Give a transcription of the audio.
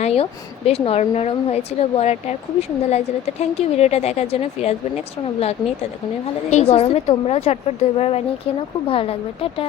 বেশ নরম নরম হয়েছিল বড়াটা, আর খুবই সুন্দর লাগছিল। তো thank you ভিডিওটা দেখার জন্য। ফিরে আসবো নেক্সট কোনো ব্লগ নিয়ে। ততক্ষণে ভালো। এই গরমে তোমরাও ঝটপট দই বড়া বানিয়ে খেয়ে নাও, খুব ভালো লাগবে। টাটা।